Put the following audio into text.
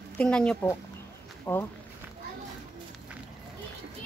Tingnan nyo po. Oh.